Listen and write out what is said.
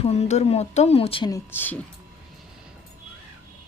সুন্দর মতো মুছে নিচ্ছি।